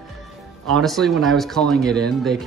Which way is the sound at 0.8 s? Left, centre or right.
Centre.